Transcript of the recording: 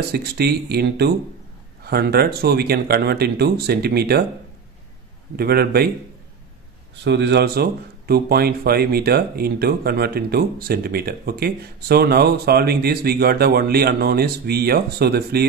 60 into 100, so we can convert into centimeter, divided by, so this is also 2.5 meter into convert into centimeter. Okay, so now solving this, we got the only unknown is VF. So the